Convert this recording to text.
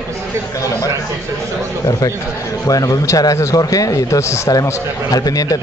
Buscando la marca. Perfecto. Bueno, pues muchas gracias, Jorge, y entonces estaremos al pendiente.